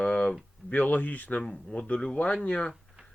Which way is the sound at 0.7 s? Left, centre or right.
Left.